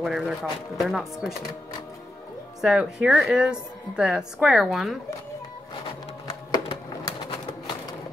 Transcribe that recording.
Whatever they're called. But they're not squishy. So here is the square one.